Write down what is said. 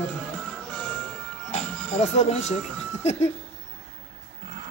Ara sıra beni çek.